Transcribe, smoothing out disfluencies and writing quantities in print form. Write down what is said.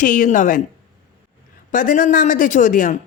ചെയ്യുന്നവൻ. 11-ാമത്തെ ചോദ്യം.